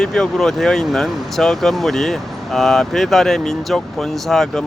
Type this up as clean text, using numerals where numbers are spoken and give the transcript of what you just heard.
외벽으로 되어 있는 저 건물이 배달의 민족 본사.